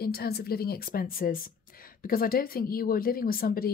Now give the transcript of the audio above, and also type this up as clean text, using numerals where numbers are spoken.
in terms of living expenses, because I don't think you were living with somebody.